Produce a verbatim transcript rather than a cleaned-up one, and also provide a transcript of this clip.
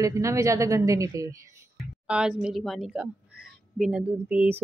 थे ना, वे ज़्यादा गंदे नहीं थे। आज मेरी वानिका बिना दूध पिए।